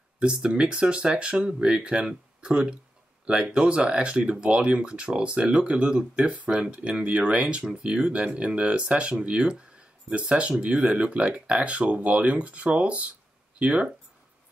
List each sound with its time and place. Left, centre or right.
0.2 s speech: centre